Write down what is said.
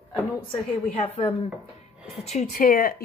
And also here we have the two-tier.